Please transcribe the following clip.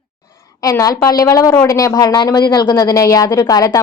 എന്നാൽ പള്ളിവളവ് റോഡിന് ഭരണാനുമതി നൽകുന്നതിന് യാതൊരു.